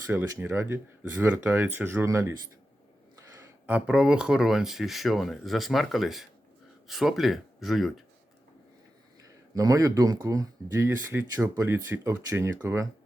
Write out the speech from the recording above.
Селищній раді звертається журналіст. А правоохоронці що вони, засмаркались? Соплі жують? На мою думку, дії слідчого поліції Овчиннікова.